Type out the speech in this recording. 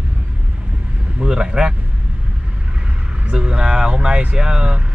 Mưa rải rác. Dự là hôm nay sẽ